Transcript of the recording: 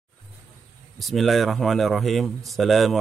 Bismillahirrahmanirrahim.